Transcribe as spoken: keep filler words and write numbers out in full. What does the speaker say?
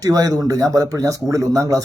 ആയതുകൊണ്ട് ഞാൻ പലപ്പോഴും ഞാൻ സ്കൂളിൽ ഒന്നാം ക്ലാസ്.